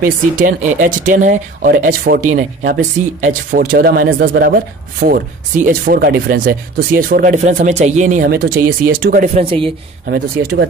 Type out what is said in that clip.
पे C10 H10 है और H14 है, यहाँ पे CH4 14 minus 10 बराबर 4, CH4 का डिफरेंस है। तो CH4 का डिफरेंस हमें चाहिए नहीं, हमें तो चाहिए CH2 का डिफरेंस चाहिए, हमें तो CH2 का।